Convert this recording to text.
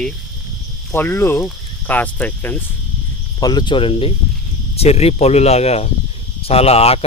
పళ్ళు కాస్తాయి ఫ్రెండ్స్. పళ్ళు చూడండి, చెర్రీ పళ్ళులాగా చాలా.